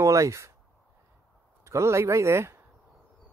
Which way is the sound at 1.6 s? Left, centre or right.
Right.